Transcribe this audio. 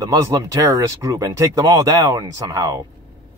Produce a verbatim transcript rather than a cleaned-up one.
The Muslim terrorist group and take them all down somehow.